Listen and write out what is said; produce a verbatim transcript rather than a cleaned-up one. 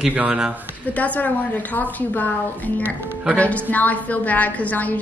Keep going now. But that's what I wanted to talk to you about, and you're, and I Okay. just, now I feel bad because now you